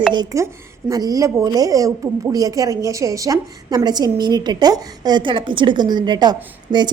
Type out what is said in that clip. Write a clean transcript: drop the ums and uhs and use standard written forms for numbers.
അതിലേക്ക് നല്ലപോലെ ഉപ്പും പുളിയൊക്കെ ഇറങ്ങിയ ശേഷം നമ്മുടെ ചെമ്മീൻ ഇട്ടിട്ട് തിളപ്പിച്ചെടുക്കുന്നുണ്ട് കേട്ടോ.